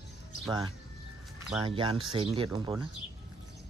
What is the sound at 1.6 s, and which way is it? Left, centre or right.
Speech, centre.